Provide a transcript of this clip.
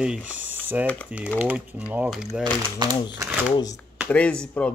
6, 7, 8, 9, 10, 11, 12, 13 produtos.